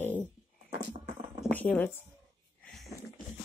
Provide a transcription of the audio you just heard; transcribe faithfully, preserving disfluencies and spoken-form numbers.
Okay, let's.